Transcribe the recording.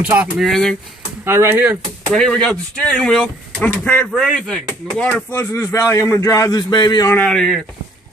Top of me or anything. All right, right here we got the steering wheel. I'm prepared for anything. The water floods in this valley. I'm gonna drive this baby on out of here.